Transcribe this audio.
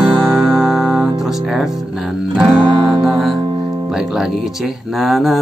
Terus F, na na na, balik lagi ke C, na na.